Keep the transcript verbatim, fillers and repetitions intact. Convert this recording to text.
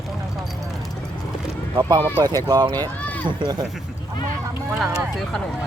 เขาเป้ามาเปิดเทคลองนี้ วันหลังเราซื้อขนมมา